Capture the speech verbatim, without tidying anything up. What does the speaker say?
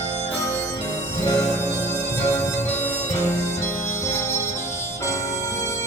(no speech)